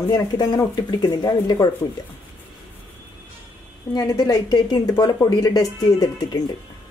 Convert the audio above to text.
എനിക്കിതങ്ങനെ ഒട്ടിപ്പിടിക്കുന്നില്ല, വലിയ കുഴപ്പമില്ല. ഞാനിത് ലൈറ്റായിട്ട് ഇതുപോലെ പൊടിയിൽ ഡസ്റ്റ് ചെയ്തെടുത്തിട്ടുണ്ട്.